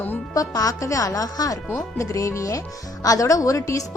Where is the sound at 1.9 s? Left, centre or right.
Left.